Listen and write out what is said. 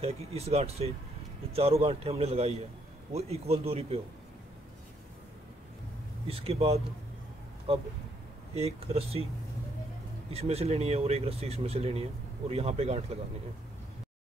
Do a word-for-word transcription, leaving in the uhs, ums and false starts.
है कि इस गांठ से जो चारों गांठें हमने लगाई है वो इक्वल दूरी पे हो। इसके बाद अब एक रस्सी इसमें से लेनी है और एक रस्सी इसमें से लेनी है और यहाँ पे गांठ लगानी है।